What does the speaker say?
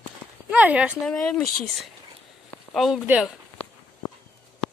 Não é Gerson, né? É mestiço. Olha o ovo dela.